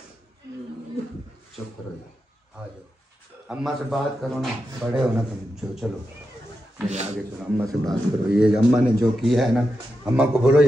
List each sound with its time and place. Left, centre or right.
3.4 s speech: centre
6.9 s speech: right
7.3 s speech: centre